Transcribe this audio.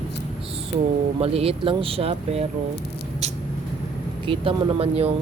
So, maliit lang siya pero kita mo naman yung